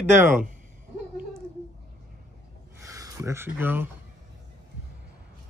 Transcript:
Down. There she go.